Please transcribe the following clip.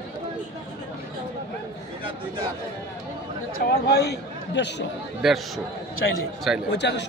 চাওয়ার ভাই 150। 150। চাইলে। চাইলে। ওইটা।